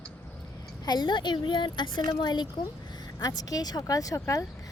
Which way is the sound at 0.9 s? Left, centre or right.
Left.